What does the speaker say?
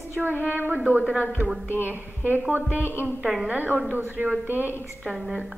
जो हैं वो दो तरह के होते हैं, एक होते हैं इंटरनल और दूसरे होते हैं एक्सटर्नल।